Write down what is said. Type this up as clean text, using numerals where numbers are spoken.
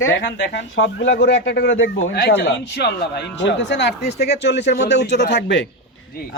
দেখান দেখান। সবগুলা করে একটা একটা করে দেখবো ইনশাআল্লাহ। ইনশাআল্লাহ ভাই, ইনশাআল্লাহ। বলতেছেন 38 থেকে 40-এর মধ্যে উচ্চতা থাকবে। জি।